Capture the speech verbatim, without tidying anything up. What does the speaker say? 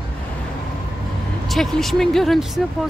Çəkilişimin görüntüsünü pozdu.